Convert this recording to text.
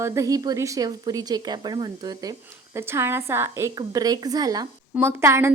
दहीपुरी, शेवपुरी जे काय आपण म्हणतोय ते. तर छान असा एक ब्रेक झाला. मग त्यानंतर.